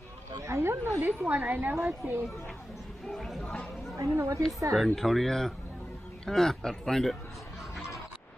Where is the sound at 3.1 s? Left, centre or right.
Centre.